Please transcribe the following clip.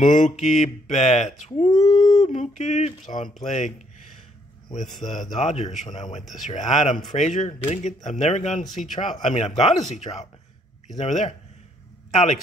Mookie Betts. Woo, Mookie. Saw him play with Dodgers when I went this year. Adam Frazier. Didn't get. I've never gone to see Trout. I mean, I've gone to see Trout. He's never there. Alex.